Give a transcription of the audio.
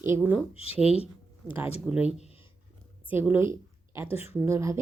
এগুলো সেই গাছগুলোই, সেগুলোই এত সুন্দরভাবে।